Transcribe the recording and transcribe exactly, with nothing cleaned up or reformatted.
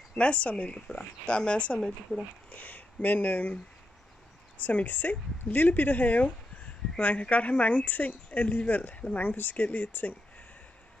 Masser af mælkebøtter. Der er masser af mælkebøtter. Men øh, som I kan se, en lille bitte have. Man kan godt have mange ting alligevel, eller mange forskellige ting.